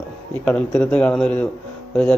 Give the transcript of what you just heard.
ഈ കടൽ തീരത്ത് കാണുന്നൊരു.